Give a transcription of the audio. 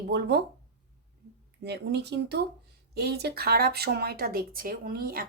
বলবো যে উনি কিন্তু এই যে খারাপ সময়টা দেখছে, উনি।